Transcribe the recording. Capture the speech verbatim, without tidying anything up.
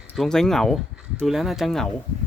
สงสัยเหงา ดูแล้วน่าจะเหงา